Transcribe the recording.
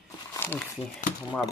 Enfim, vamos.